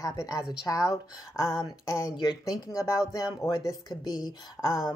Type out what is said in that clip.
Happened as a child, and you're thinking about them, or this could be